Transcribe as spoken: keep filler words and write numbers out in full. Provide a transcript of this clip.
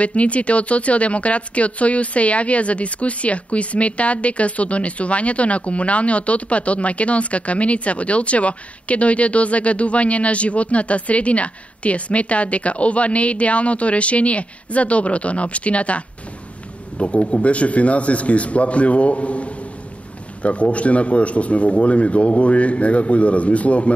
Советниците од Социјалдемократскиот сојуз се јавија за дискусија кои сметаат дека со донесувањето на комуналниот отпад од Македонска Каменица во Делчево ќе дојде до загадување на животната средина. Тие сметаат дека ова не е идеалното решение за доброто на општината. Доколку беше финансиски исплатливо, како општина која што сме во големи долгови, некако и да размислувавме.